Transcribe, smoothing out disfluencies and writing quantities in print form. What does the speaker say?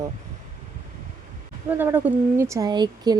അപ്പോൾ നമ്മുടെ കുഞ്ഞു ചായക്കുള്ള.